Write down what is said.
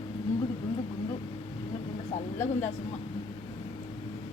గుండు గుండు గుండు గుండు గుండు చల్లగా ఉంది ఆ సుమ్మ.